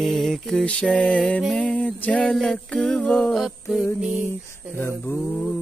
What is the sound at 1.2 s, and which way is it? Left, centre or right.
Mantra, left.